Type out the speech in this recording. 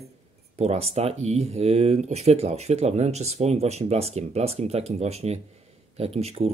Porasta i oświetla wnętrze swoim właśnie blaskiem. Blaskiem takim właśnie jakimś.